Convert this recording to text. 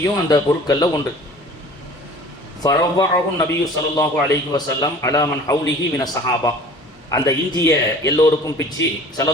அந்த பொருட்களில் ஒன்று. ஃபரவஅஹு நபியு ஸல்லல்லாஹு அலைஹி வஸல்லம் அலா மன் ஹவுலிஹி மின ஸஹாபா. அந்த இஞ்சியை எல்லோருக்கும் பிச்சு.